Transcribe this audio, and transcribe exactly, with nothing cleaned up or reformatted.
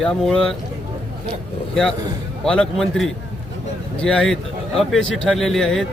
त्यामुळं ह्या पालकमंत्री जे आहेत अपयशी ठरलेले आहेत.